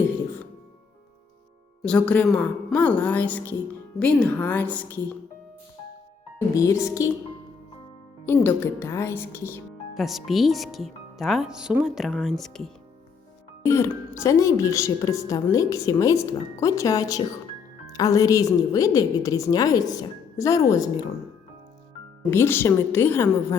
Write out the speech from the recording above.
Тигрів. Зокрема, малайський, бенгальський, сибірський, індокитайський, каспійський та суматранський. Тигр – це найбільший представник сімейства котячих, але різні види відрізняються за розміром. Більшими тиграми.